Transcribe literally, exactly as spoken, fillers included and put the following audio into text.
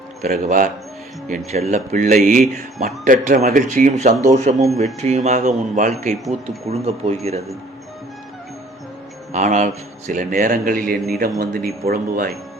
பிறகு வார் என் செல்ல பிள்ளை, மட்டற்ற மகிழ்ச்சியும் சந்தோஷமும் வெற்றியுமாக உன் வாழ்க்கை பூத்து குலுங்கப் போகிறது. ஆனால் சில நேரங்களில் என்னிடம் வந்து நீ புலம்புவாய்.